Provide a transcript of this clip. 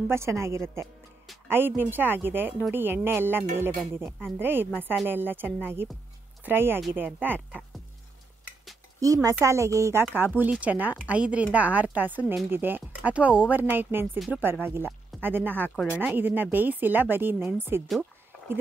ತುಂಬ ಚೆನ್ನಾಗಿರುತ್ತೆ. 5 ನಿಮಿಷ ಆಗಿದೆ ನೋಡಿ, ಎಣ್ಣೆ ಎಲ್ಲ ಮೇಲೆ ಬಂದಿದೆ. ಅಂದರೆ ಈ ಮಸಾಲೆ ಎಲ್ಲ ಚೆನ್ನಾಗಿ ಫ್ರೈ ಆಗಿದೆ ಅಂತ ಅರ್ಥ. ಈ ಮಸಾಲೆಗೆ ಈಗ ಕಾಬೂಲಿ ಚನ 5ರಿಂದ 6 ತಾಸು ನೆಂದಿದೆ, ಅಥವಾ ಓವರ್ ನೈಟ್ ನೆನೆಸಿದ್ರೂ ಪರವಾಗಿಲ್ಲ, ಅದನ್ನು ಹಾಕ್ಕೊಳ್ಳೋಣ. ಇದನ್ನು ಬೇಯಿಸಿಲ್ಲ, ಬರೀ ನೆನೆಸಿದ್ದು.